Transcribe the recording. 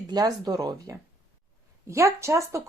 Для здоров'я. Як часто